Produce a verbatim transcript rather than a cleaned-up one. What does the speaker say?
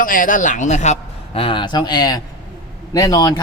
ช่องแอร์ด้านหลังนะครับอ่าช่องแอร์ แน่นอนครับ